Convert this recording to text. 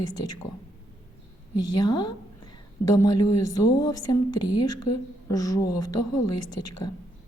Листячко. Я домалюю зовсім трішки жовтого листячка.